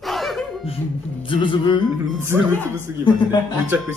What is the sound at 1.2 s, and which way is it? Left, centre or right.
Music, centre.